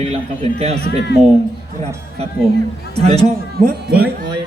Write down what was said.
ลำคำเขื่อนแก้ว 11 โมง ครับ ครับผม ทางช่อง Workpoint Workpoint.